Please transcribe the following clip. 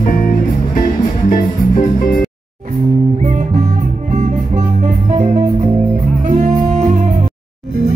(no speech)